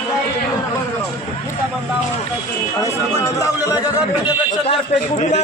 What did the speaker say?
लावलेला आहे का? त्याच्यापेक्षा जास्त.